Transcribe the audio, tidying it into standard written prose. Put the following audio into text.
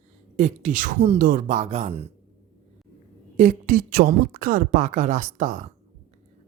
একটি সুন্দর বাগান, একটি চমৎকার পাকা রাস্তা।